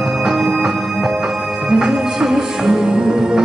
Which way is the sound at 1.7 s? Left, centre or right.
Right.